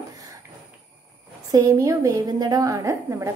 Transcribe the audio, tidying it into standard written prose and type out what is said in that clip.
സേമിയ വേവുന്നിടമാണ് നമ്മുടെ